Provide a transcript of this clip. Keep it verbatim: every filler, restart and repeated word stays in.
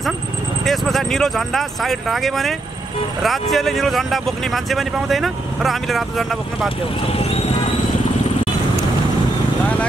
छन्। त्यस पछाडि निलो झन्डा साइड लाग्यो भने राज्यले निलो झन्डा बोक्ने मान्छे पनि पाउँदैन र हामीले रातो झन्डा बोक्न बाध्य हुन्छौँ।